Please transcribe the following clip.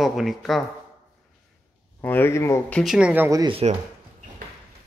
보니까 여기 뭐 김치냉장고도 있어요.